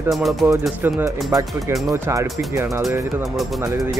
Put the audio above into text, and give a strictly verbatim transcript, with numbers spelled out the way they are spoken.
നമ്മളിപ്പോൾ ജസ്റ്റ് ഒന്ന് ഇമ്പാക്ടർ കിണു വെച്ച് അടുപ്പിക്കുകയാണ്. അത് കഴിഞ്ഞിട്ട് നമ്മളിപ്പോൾ നല്ല രീതിക്ക്.